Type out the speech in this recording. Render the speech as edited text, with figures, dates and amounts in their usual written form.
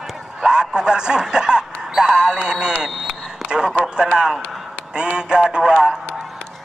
Lakukan sudah kali ini cukup tenang 3-2.